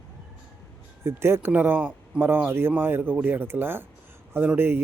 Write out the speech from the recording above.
இது தேக்கு மரம் அதிகமாக இருக்கக்கூடிய இடத்துல அதனுடைய.